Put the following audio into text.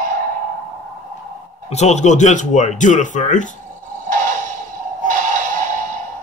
I'm supposed to go this way, do the first.